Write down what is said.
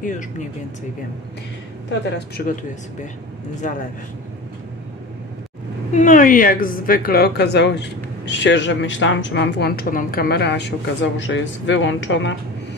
I już mniej więcej wiem. To teraz przygotuję sobie zalewę. No i jak zwykle okazało się, że myślałam, że mam włączoną kamerę, a się okazało, że jest wyłączona.